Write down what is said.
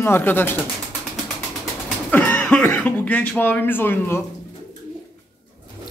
Arkadaşlar. Bu genç mavimiz oyunlu.